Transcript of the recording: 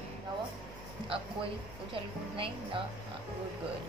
जाओ, अब कोई उछल कूद नहीं ना। हाँ, गुड गर्ल।